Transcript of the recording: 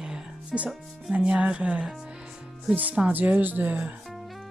C'est ça, manière peu dispendieuse de.